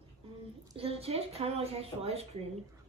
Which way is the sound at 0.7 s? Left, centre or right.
Centre.